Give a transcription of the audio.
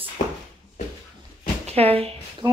Okay.